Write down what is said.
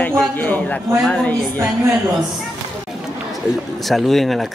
Yeye, la comadre Muevo mis Yeye. Pañuelos. Saluden a la